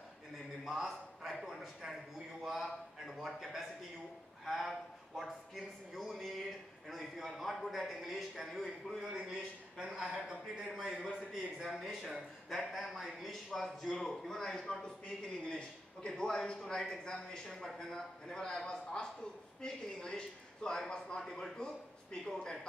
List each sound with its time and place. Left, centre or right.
0.7 s a man's voice: centre
4.5 s a sound: centre
8.9 s a man's voice: centre
11.8 s a man's voice: centre